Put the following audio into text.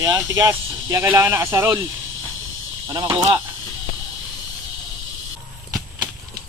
Ayan, tigas. Kaya kailangan ng asarol para makuha.